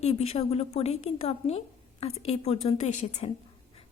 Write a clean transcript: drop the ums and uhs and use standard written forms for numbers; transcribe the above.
এই বিষয়গুলো পড়েই কিন্তু আপনি আজ এই পর্যন্ত এসেছেন।